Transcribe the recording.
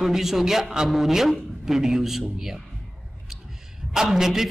Produce हो गया? Ammonium produce हो गया। अब।